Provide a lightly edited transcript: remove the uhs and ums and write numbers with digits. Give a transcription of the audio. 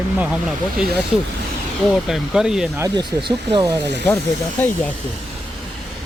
હમણાં પહોંચી જશું. ઓવર ટાઈમ કરીએ ને આજે છે શુક્રવાર, એટલે ઘર ભેગા થઈ જશું.